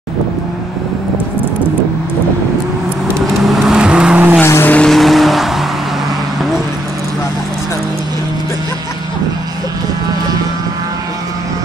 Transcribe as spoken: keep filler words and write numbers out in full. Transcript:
(no speech)